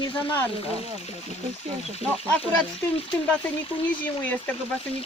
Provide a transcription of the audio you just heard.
Nie zamarza. No akurat w tym baseniku nie zimuje, z tego baseniku.